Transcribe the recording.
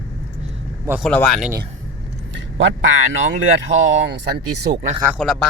ว่าคนละบ้านนี่ วัดป่าหนองเรือทองสันติสุขนะคะ คนละบ้าน